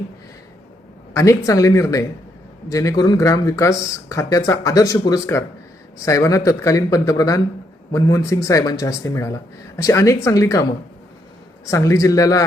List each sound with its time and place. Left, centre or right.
1.1 s speech: centre